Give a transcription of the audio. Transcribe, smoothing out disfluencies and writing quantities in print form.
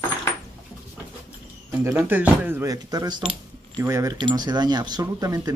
En delante de ustedes voy a quitar esto y voy a ver que no se daña absolutamente.